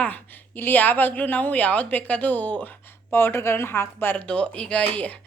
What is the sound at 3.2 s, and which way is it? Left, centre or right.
Speech, left.